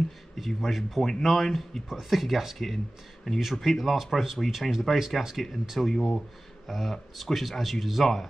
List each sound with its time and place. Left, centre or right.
0.6 s speech: centre
3.3 s speech: centre
3.6 s speech: centre